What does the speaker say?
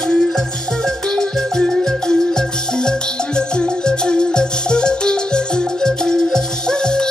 (no speech)